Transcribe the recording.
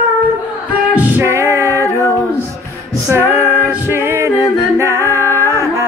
Their shadows searching in the night.